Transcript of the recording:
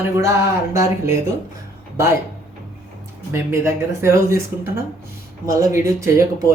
అని కూడా అనడానికి లేదు. బాయ్, మేము మీ దగ్గర సెలవు తీసుకుంటున్నాం. మళ్ళీ వీడియో చేయకపో.